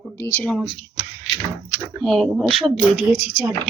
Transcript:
দিয়েছিলাম আজকে, একবারে সব দিয়ে দিয়েছি চারটে।